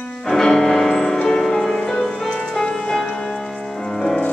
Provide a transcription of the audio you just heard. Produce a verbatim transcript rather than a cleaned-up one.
(no speech)